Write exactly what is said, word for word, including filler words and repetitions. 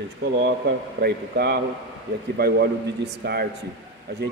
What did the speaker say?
A gente coloca para ir para o carro e aqui vai o óleo de descarte. A gente